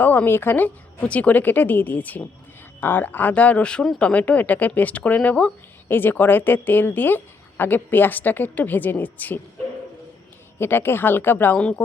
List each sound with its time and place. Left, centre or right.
0.0 s speech: left
10.6 s speech: left
11.5 s speech: centre